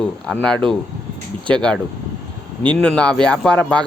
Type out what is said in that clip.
అన్నాడు బిచ్చగాడు. నిన్ను నా వ్యాపార.